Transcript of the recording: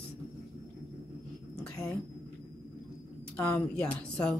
Okay. Yeah, so